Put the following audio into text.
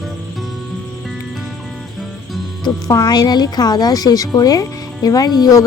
তো ফাইনালি খাওয়া দাওয়া শেষ করে এবার যোগা।